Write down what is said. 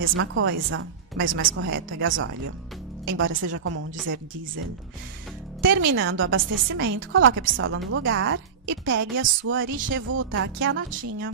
Mesma coisa, mas o mais correto é gasóleo, embora seja comum dizer diesel. Terminando o abastecimento, coloque a pistola no lugar e pegue a sua ricevuta, que é a notinha.